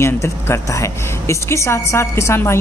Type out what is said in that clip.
नियंत्रित करता है। इसके साथ साथ किसान भाई।